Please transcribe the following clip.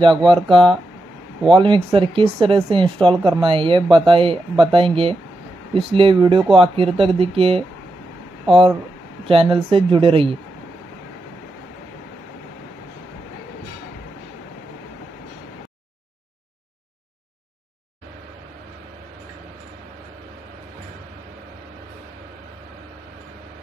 Jaguar का wall mixer किस तरह से इंस्टॉल करना है ये बताएंगे, इसलिए वीडियो को आखिर तक देखिए और चैनल से जुड़े रहिए।